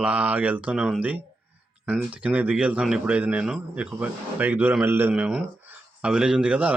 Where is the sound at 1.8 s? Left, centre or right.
Right.